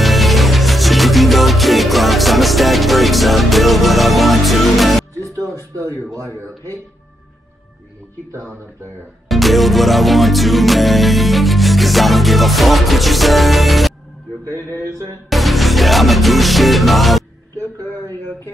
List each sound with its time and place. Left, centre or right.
0.0 s music: centre
5.3 s music: right
9.3 s music: centre
14.5 s mantra: left
15.2 s music: centre